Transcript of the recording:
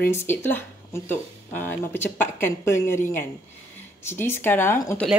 Rinse aid tu lah untuk mempercepatkan pengeringan. Jadi sekarang untuk